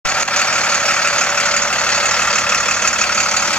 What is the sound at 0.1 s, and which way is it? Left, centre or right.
Vehicle, left.